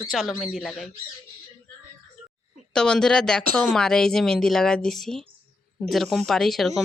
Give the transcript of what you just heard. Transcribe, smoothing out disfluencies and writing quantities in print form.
তো চলো মেহেন্দি লাগাই। তো বন্ধুরা দেখো মারে এই যে মেহেন্দি লাগাই দিছি, যেরকম পারি সেরকম।